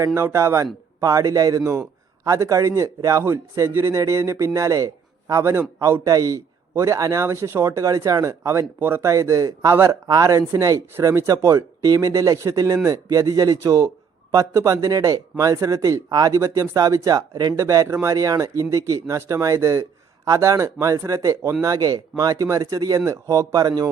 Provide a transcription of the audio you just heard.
റണ്ണൌട്ടാവാൻ പാടില്ലായിരുന്നു. അത് കഴിഞ്ഞ് രാഹുൽ സെഞ്ചുറി നേടിയതിന് പിന്നാലെ അവനും ഔട്ടായി. ഒരു അനാവശ്യ ഷോട്ട് കളിച്ചാണ് അവൻ പുറത്തായത്. അവർ ആ റൺസിനായി ശ്രമിച്ചപ്പോൾ ടീമിന്റെ ലക്ഷ്യത്തിൽ നിന്ന് വ്യതിചലിച്ചു. 10 പന്തിനിടെ മത്സരത്തിൽ ആധിപത്യം സ്ഥാപിച്ച രണ്ട് ബാറ്റർമാരെയാണ് ഇന്ത്യക്ക് നഷ്ടമായത്. അതാണ് മത്സരത്തെ ഒന്നാകെ മാറ്റിമറിച്ചത് എന്ന് ഹോഗ് പറഞ്ഞു.